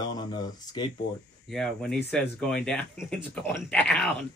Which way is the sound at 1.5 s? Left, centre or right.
Centre.